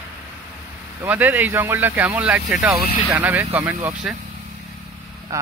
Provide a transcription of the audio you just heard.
তোমাদের এই জঙ্গলটা কেমন লাগছে এটা অবশ্যই জানাবে কমেন্ট বক্সে।